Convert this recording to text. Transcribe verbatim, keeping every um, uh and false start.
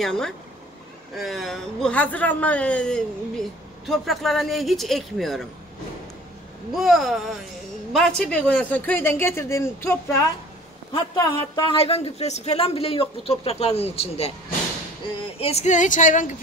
Begonyamı e, bu hazır alma e, topraklara ne hiç ekmiyorum. Bu bahçe begonyasını köyden getirdiğim toprağa, hatta hatta hayvan gübresi falan bile yok bu toprakların içinde. Eskiden hiç hayvan gübresi